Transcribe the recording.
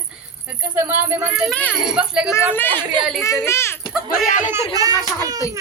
कसं मामे म्हणतात, बसल्या वाटतंय घरी आली तरी. घरी आले तर हे बघ असं हलतंय.